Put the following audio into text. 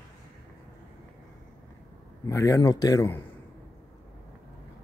Mariano Otero.